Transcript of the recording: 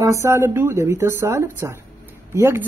سالب دوو دەبیتە سالب چار. یەک.